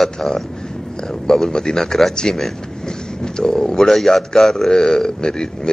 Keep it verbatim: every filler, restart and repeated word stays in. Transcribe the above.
था बाबुल मदीना कराची में, तो बड़ा यादगार मेरी।